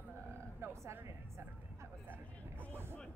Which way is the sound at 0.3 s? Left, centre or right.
Right.